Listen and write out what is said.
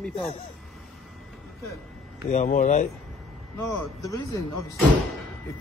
Me pal. Okay. Yeah, I'm alright. No, the reason, obviously, if